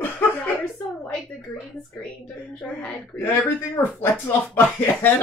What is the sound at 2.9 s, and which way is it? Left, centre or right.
Speech, left.